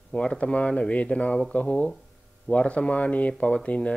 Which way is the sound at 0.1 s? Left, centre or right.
Centre.